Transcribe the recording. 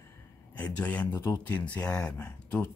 E gioiendo tutti insieme, tutti.